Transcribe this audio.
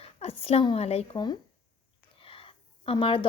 আসসালামু আলাইকুম। আমার।